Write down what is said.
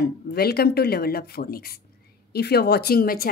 Welcome to Level Up Phonics. If you are watching my channel,